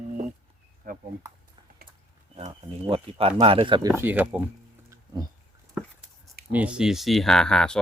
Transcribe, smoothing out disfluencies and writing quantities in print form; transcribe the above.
ครับผม อันนี้งวดที่ผ่านมาเด้อครับ FC ครับผม มี 4 4 5 5